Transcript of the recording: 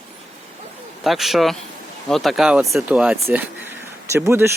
Так що, отака от ситуація. Чи буде